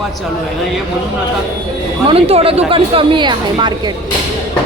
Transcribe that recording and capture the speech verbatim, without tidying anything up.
चालू आहे ना हे, म्हणून आता. म्हणून थोडं दुकान कमी आहे मार्केट.